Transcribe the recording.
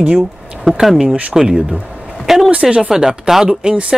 Seguiu o caminho escolhido. Era uma Seja foi adaptado em